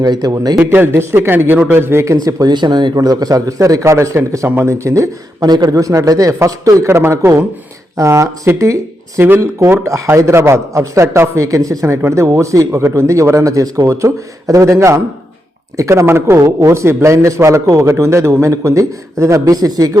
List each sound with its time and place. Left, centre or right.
0.0 s speech: right
0.6 s speech: right
2.2 s speech: right
4.4 s speech: right
4.7 s a man's voice: right
5.4 s a man's voice: right
19.5 s speech: right